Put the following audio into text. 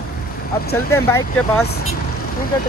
अब चलते हैं बाइक के पास, क्योंकि।